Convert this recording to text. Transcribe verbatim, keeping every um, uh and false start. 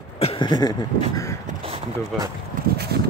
The fuck.